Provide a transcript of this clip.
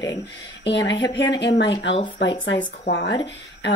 And I hit pan in my e.l.f. Bite Size Quad.